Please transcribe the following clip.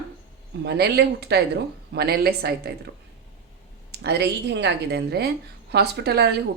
ಮನೆಯಲ್ಲೇ ಹುಟ್ಟುತ್ತಾಯಿದ್ರು, ಮನೆಯಲ್ಲೇ ಸಾಯ್ತಾಯಿದ್ರು. ಆದರೆ ಈಗ ಹೆಂಗಾಗಿದೆ ಅಂದರೆ, ಹಾಸ್ಪಿಟಲಲ್ಲಿ.